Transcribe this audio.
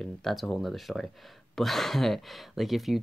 That's a whole nother story. But like if you